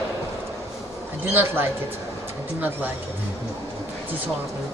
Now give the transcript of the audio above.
I do not like it. I do not like it. It is horrible.